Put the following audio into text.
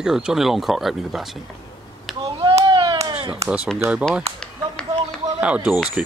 Go Johnny Longcock opening the batting. That first one go by. Howard Dawes keeping.